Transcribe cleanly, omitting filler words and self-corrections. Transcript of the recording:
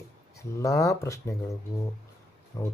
ಎಲ್ಲ ಪ್ರಶ್ನೆಗಳಿಗೂ.